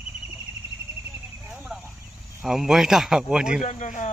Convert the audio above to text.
அவன் போயிட்டான் ஓட்டின்னு.